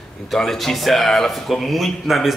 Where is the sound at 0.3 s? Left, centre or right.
Centre.